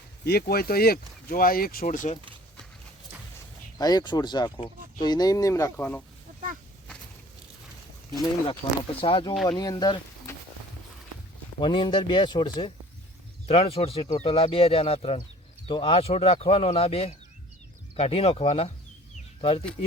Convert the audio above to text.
એક હોય તો એક, જો આ એક છોડ છે, આ એક છોડ છે આખો, તો એને એમને એમ રાખવાનો, એને એમ રાખવાનો. પછી આ જો આની અંદર બે છોડ છે, ત્રણ છોડ છે ટોટલ, આ બે રહ્યા, ત્રણ. તો આ છોડ રાખવાનો ને આ બે કાઢી નાખવાના. તો આ રીતે.